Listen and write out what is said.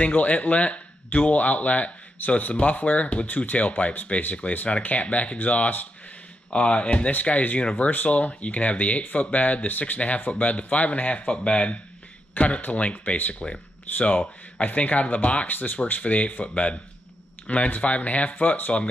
Single inlet, dual outlet. So it's the muffler with two tailpipes, basically. It's not a catback exhaust. And this guy is universal. You can have the 8-foot bed, the 6.5-foot bed, the 5.5-foot bed. Cut it to length, basically. So I think out of the box, this works for the 8-foot bed. Mine's a 5.5 foot, so I'm